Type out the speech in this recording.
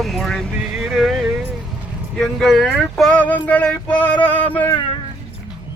மொழிந்தீரே. எங்கள் பாவங்களை பாராமல்.